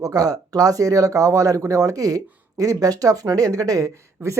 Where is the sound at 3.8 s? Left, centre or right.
Right.